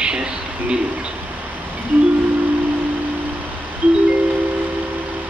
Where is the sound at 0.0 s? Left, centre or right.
Right.